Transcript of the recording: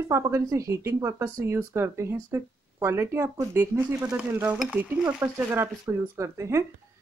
आप अगर इसे हीटिंग पर्पज से यूज़ करते हैं, इसके क्वालिटी आपको देखने से ही पता चल रहा होगा। हीटिंग पर्पज से अगर आप इसको यूज़ करते हैं।